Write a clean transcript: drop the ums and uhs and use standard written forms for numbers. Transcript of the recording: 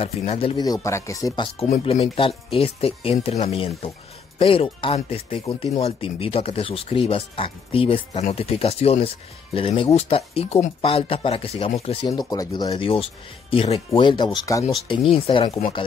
Al final del video para que sepas cómo implementar este entrenamiento. Pero antes de continuar, te invito a que te suscribas, actives las notificaciones, le des me gusta y compartas para que sigamos creciendo con la ayuda de Dios. Y recuerda buscarnos en Instagram como Academia.